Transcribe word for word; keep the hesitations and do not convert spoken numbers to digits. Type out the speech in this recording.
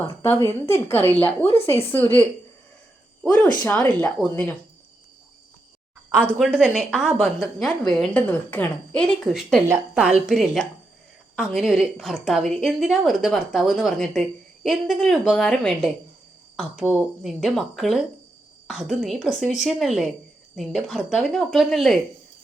ഭർത്താവ് എന്തെനിക്കറിയില്ല, ഒരു സൈസ് ഒരു ഒരു ഉഷാറില്ല ഒന്നിനും. അതുകൊണ്ട് തന്നെ ആ ബന്ധം ഞാൻ വേണ്ടെന്ന് വെക്കുകയാണ്. എനിക്കിഷ്ടമല്ല, താല്പര്യമില്ല അങ്ങനെ ഒരു ഭർത്താവിന്. എന്തിനാ വെറുതെ ഭർത്താവ് എന്ന് പറഞ്ഞിട്ട്? എന്തെങ്കിലും ഒരു ഉപകാരം വേണ്ടേ? അപ്പോൾ നിന്റെ മക്കള് അത് നീ പ്രസവിച്ചതന്നല്ലേ, നിന്റെ ഭർത്താവിന്റെ മക്കൾ തന്നെയല്ലേ?